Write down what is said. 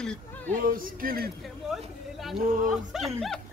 Woskili. Woskili.